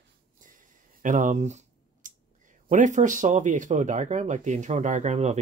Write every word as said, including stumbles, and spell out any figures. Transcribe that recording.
And um, when I first saw the exploded diagram, like the internal diagram of